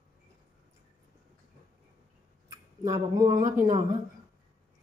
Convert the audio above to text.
หน้าบักม่วงเนาะพี่น้องฮะ